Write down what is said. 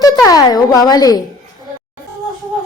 তো তাই, ও বাবালে।